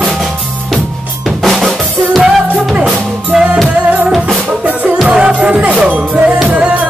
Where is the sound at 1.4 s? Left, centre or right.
Centre.